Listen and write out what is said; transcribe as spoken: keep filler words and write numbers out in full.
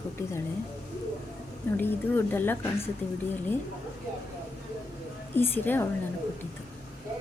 ಕೊಟ್ಟಿದ್ದಾಳೆ. ನೋಡಿ, ಇದು ಡಲ್ಲಾಗಿ ಕಾಣಿಸುತ್ತೆ ವಿಡಿಯೋಲಿ. ಈ ಸೀರೆ ಅವಳು ನನಗೆ ಕೊಟ್ಟಿದ್ದು.